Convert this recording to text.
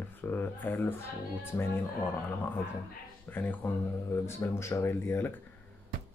في 1080 اورو على ما أظن، يعني يكون بالنسبة للمشغل ديالك.